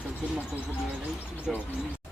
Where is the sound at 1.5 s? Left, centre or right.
Centre.